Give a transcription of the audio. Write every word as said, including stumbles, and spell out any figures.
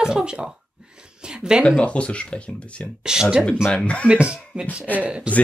Das glaube ich auch. Wenn Können wir auch Russisch sprechen ein bisschen. Stimmt. Also mit meinem mit, mit äh, sehr